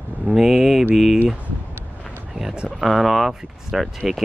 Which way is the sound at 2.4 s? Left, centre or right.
Right.